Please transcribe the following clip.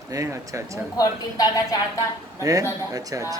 હે, અચ્છા. હું ખોડતી ને દાદા ચાળતા. હે? દાદા. અચ્છા.